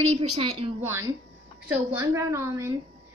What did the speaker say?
30% in one. So 1 ground almond.